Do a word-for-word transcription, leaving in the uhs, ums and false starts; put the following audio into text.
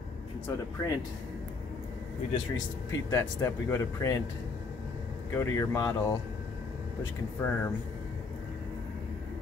And so to print, we just repeat that step. We go to print, go to your model, push confirm.